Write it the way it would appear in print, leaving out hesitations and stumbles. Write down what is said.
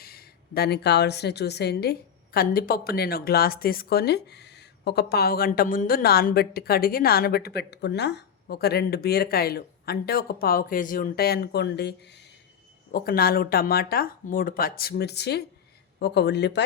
దానికి కావాల్సినవి చూసేయండి. కందిపప్పు నేను ఒక గ్లాస్ తీసుకొని ఒక పావు గంట ముందు నానబెట్టి కడిగి నానబెట్టి పెట్టుకున్న. ఒక 2 బీరకాయలు అంటే ఒక పావు కేజీ ఉంటాయి అనుకోండి. ఒక 4 టమాటా, 3 పచ్చిమిర్చి, ఒక ఉల్లిపాయ.